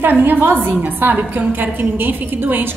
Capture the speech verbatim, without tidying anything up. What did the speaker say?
Pra minha vozinha, sabe? Porque eu não quero que ninguém fique doente.